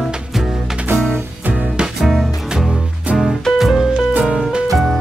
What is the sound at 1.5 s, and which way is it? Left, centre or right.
Music, right.